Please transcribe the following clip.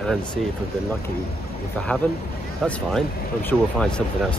And see if we've been lucky. If I haven't, that's fine. I'm sure we'll find something else.